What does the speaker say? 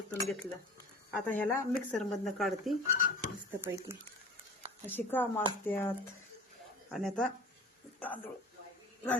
परतून घेतलं. आता ह्याला मिक्सरमधनं काढते मस्तपैकी. अशी कामं असतात. आणि आता तांदूळ.